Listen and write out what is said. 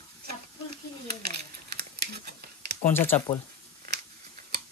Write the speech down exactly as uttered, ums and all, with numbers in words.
चप्पल के लिए गया। कौन सा चप्पल?